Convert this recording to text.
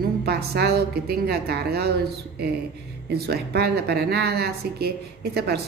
Un pasado que tenga cargado en su espalda para nada, así que esta persona